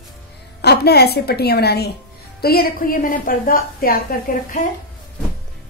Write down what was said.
आपने ऐसे पट्टियां बनानी है। तो ये देखो, ये मैंने पर्दा तैयार करके रखा है।